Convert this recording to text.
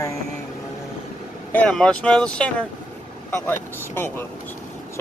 And a marshmallow center. I like s'mores.